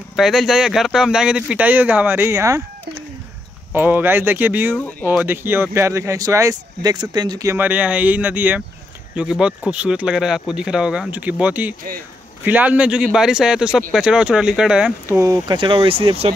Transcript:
पैदल जाइए, घर पे हम जाएंगे तो पिटाई होगा हमारे यहाँ। और गाइस देखिए व्यू और देखिए और प्यार दिखाई। सो गाइस देख सकते हैं जो कि हमारे यहाँ यही नदी है जो कि बहुत खूबसूरत लग रहा है, आपको दिख रहा होगा, जो कि बहुत ही फिलहाल में जो कि बारिश आया तो सब कचरा वचरा निकल रहा है, तो कचरा वैसे सब।